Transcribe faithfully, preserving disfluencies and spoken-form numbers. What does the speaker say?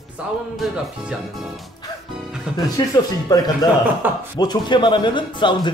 사운드가 비지 않는다. 실수 없이 이빨 간다. 뭐 좋게 말하면은 사운드.